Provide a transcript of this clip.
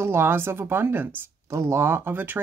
The laws of abundance, the law of attraction.